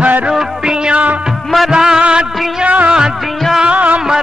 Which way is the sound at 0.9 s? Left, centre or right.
Right.